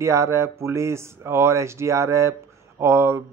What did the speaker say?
NDRF, police और SDRF और।